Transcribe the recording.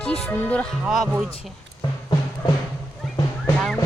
কি সুন্দর হাওয়া বইছে, দারুণ।